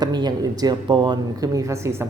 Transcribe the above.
จะมีอย่างอื่นเจือปน คือมีภาษีสัม